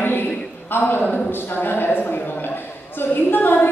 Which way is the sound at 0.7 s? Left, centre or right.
Left.